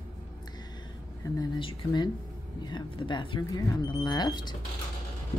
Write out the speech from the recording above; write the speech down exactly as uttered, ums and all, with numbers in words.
And then as you come in, you have the bathroom here on the left.